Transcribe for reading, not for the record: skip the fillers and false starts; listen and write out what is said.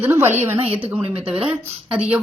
வலியை வேணா ஏத்துக்க முடியுமே தவிர அது.